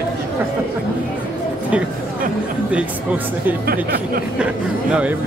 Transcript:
They expose me. Now every.